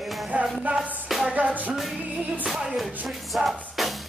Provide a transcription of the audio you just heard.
And I have nots. I got dreams higher than treetops.